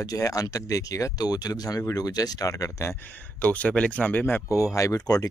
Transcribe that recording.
जो है अंत तक देखिएगा। तो चलो एग्जाम वीडियो को जो है स्टार्ट करते हैं। तो उससे पहले एग्जाम में मैं आपको हाइब्रिड क्वालिटी।